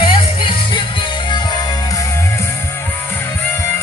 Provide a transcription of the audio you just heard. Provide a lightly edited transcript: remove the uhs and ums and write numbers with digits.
Yes, it should be.